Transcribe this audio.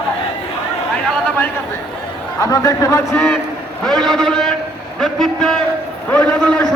আমরা দেখতে পাচ্ছি মহিলা দলের নেতৃত্বে মহিলা দলের।